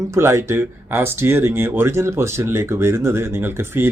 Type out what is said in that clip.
സിമ്പിളായിട്ട് ആ steering original പൊസിഷനിലേക്ക് വരുന്നത് നിങ്ങൾക്ക് ഫീൽ.